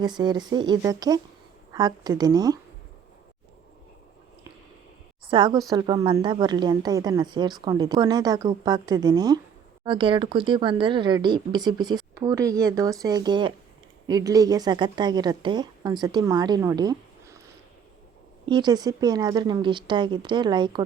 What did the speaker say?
ಸೇರಿಸಿ ಇದಕ್ಕೆ ಹಾಕ್ತಿದ್ದೀನಿ. ಸಾಗು ಸ್ವಲ್ಪ ಮಂದ ಬರಲಿ ಅಂತ ಇದನ್ನು ಸೇರಿಸ್ಕೊಂಡಿದ್ದೀನಿ. ಕೊನೆಯದಾಗಿ ಉಪ್ಪು ಹಾಕ್ತಿದ್ದೀನಿ. ಇವಾಗ ಎರಡು ಕುದಿ ಬಂದರೆ ರೆಡಿ. ಬಿಸಿ ಬಿಸಿ ಪೂರಿಗೆ, ದೋಸೆಗೆ, ಇಡ್ಲಿಗೆ ಸಖತ್ತಾಗಿರುತ್ತೆ. ಒಂದ್ಸತಿ ಮಾಡಿ ನೋಡಿ. ಈ ರೆಸಿಪಿ ಏನಾದರೂ ನಿಮ್ಗೆ ಇಷ್ಟ ಆಗಿದ್ದರೆ ಲೈಕ್.